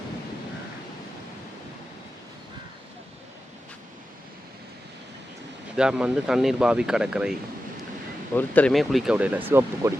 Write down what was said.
இதான் வந்து தண்ணீர் பாவி கடற்கரை. ஒருத்தருமே குளிக்க விடல. சிவப்பு கொடி.